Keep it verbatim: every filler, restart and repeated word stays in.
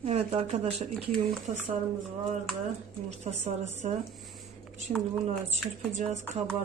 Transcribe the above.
Evet arkadaşlar, iki yumurta sarımız vardı. Yumurta sarısı. Şimdi bunları çırpacağız. Kabar.